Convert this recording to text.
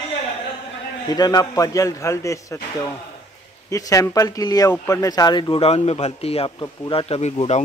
इधर में आप पजल घर देख सकते हो। ये सैंपल के लिए ऊपर में सारे गोडाउन में भरती है, आप तो पूरा तभी गोडाउन।